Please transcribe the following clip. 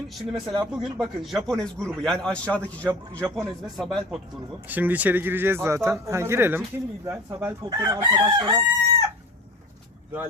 Şimdi mesela bugün bakın Japonez grubu, yani aşağıdaki Japonez ve Sabelpot grubu. Şimdi içeri gireceğiz zaten. Ha, Hatta onları da girelim. Çekelim İbrahim. Sabelpotları arkadaşlara.